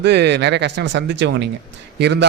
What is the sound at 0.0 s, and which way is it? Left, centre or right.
A man's voice, right.